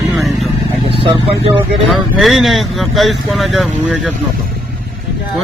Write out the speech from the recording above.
नाही इथं. आणि सरपंच वगैरे? हेही नाही, काहीच कोणाच्या याच्यात नव्हतं.